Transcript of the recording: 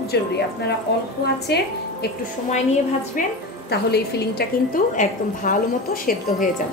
জরুরি, আপনারা অল্প আছে একটু সময় নিয়ে ভাজবেন, তাহলে এই ফিলিংটা কিন্তু একদম ভালো মতো সেদ্ধ হয়ে যাবে।